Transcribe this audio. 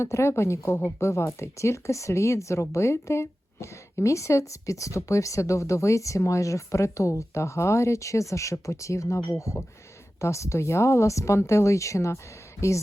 Не треба нікого вбивати, тільки слід зробити. Місяць підступився до вдовиці майже впритул та гаряче зашепотів на вухо. Та стояла спантеличена і